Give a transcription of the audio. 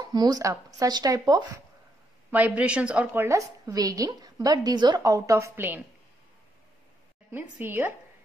Moves up. Such type of vibrations are called as wagging, but these are out of plane. That means see here,